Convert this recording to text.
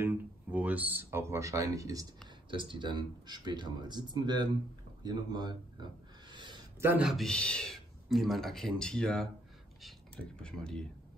Wo es auch wahrscheinlich ist, dass die dann später mal sitzen werden. Auch hier nochmal. Ja. Dann habe ich, wie man erkennt hier, ich gebe euch mal die